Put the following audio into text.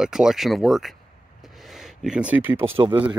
collection of work. You can see people still visit here.